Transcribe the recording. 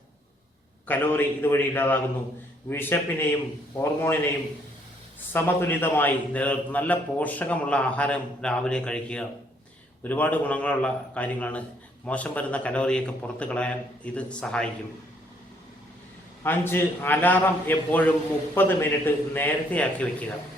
Calorie ഇതുവഴി ഇല്ലാതാകുന്നു. വിശപ്പിനെയും ഹോർമോണിനെയും സമതുലിതമായി നിലനിർത്തും. നല്ല പോഷകമുള്ള ആഹാരം രാവിലെ കഴിക്കുക. ഒരുപാട് ഗുണങ്ങളുള്ള കാര്യങ്ങളാണ്. മോശം വരുന്ന കലോറിയൊക്കെ പുറത്ത് കളയാൻ ഇത് സഹായിക്കും. 5, അലാറം എപ്പോഴും 30 മിനിറ്റ് നേരത്തെയാക്കി വയ്ക്കുക.